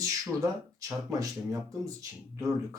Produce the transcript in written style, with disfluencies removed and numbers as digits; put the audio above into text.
Şurada çarpma işlemi yaptığımız için 4'ü